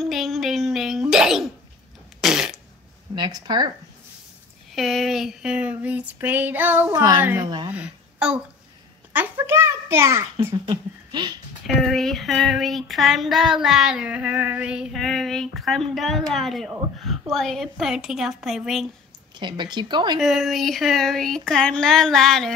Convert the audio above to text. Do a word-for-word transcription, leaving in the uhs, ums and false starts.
Ding, ding, ding, ding. Next part. Hurry, hurry, spray the water. Climb the ladder. Oh, I forgot that. Hurry, hurry, climb the ladder. Hurry, hurry, climb the ladder. Oh, why I better take off my ring. Okay, but keep going. Hurry, hurry, climb the ladder.